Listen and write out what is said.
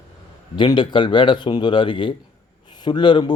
திண்டுக்கல் வேடசந்தூர் அருகே சுள்ளெரும்பு.